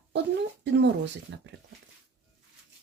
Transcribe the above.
Одну підморозить, наприклад.